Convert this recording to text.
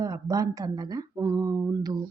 ಹಬ್ಬ ಅಂತಂದಾಗ ಒಂದು.